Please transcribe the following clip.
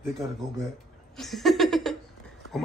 They gotta go back.